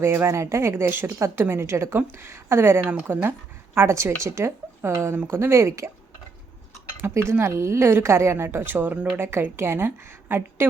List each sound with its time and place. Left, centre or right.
0.0 s a woman's voice: right
0.3 s a woman's voice: right
0.9 s a woman's voice: right
3.8 s a woman's voice: right
7.0 s a woman's voice: right